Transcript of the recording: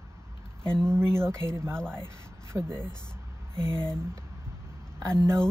and relocated my life for this. And I know